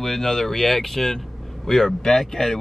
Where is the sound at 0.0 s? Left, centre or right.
Centre.